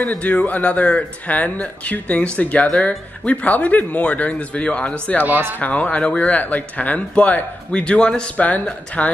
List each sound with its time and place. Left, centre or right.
0.0 s speech: left